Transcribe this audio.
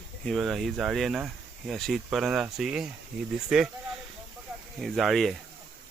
ही बघा, ही जाळी आहे ना, ही अशी इथपर्यंत अशी ही दिसते, ही जाळी आहे.